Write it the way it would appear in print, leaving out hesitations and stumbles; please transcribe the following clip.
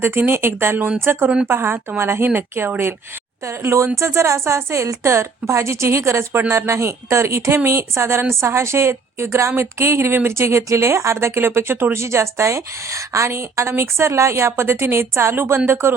पद्धतीने एकदा लोणचं करून पहा, तुम्हालाही नक्की आवडेल. तर लोणचं जर असं असेल तर भाजीचीही गरज पडणार नाही. तर इथे मी साधारण 600 ग्राम इतकी हिरवी मिरची घेतलेली आहे, अर्धा किलोपेक्षा थोडीशी जास्त आहे. आणि आता मिक्सरला या पद्धतीने चालू बंद करून.